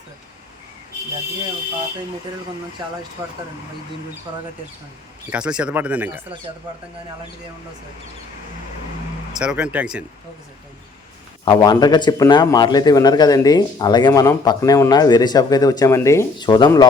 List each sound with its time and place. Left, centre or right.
5.3 s speech: centre
9.3 s speech: centre
11.4 s a man's voice: centre